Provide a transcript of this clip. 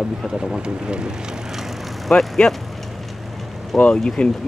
Because I don't want them to hear me. But, yep. Well, you can.